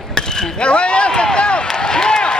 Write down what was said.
Get away, yes, let's go! Yeah!